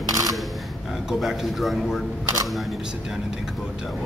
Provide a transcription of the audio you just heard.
We need to go back to the drawing board. Trevor and I need to sit down and think about what